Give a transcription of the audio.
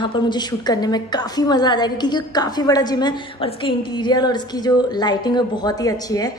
यहाँ पर मुझे शूट करने में काफ़ी मज़ा आ जाएगा क्योंकि काफ़ी बड़ा जिम है और इसके इंटीरियर और इसकी जो लाइटिंग है बहुत ही अच्छी है।